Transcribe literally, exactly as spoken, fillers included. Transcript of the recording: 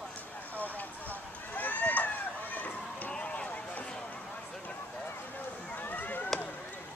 Oh, that's funny.